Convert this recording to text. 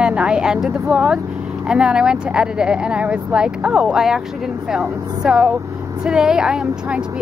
And I ended the vlog, and then I went to edit it, and I was like, oh, I actually didn't film. So today I am trying to be